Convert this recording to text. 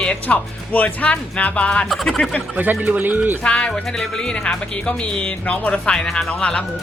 Shop เวอร์ชั่นหน้าบ้าน เวอร์ชัน delivery ใช่เวอร์ชัน delivery นะคะเมื่อกี้ก็มีน้องมอเตอร์ไซค์นะคะ น้อง Lalamove.